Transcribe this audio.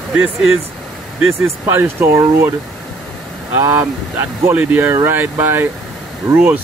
This is Spanish Town Road. That gully there right by Rose.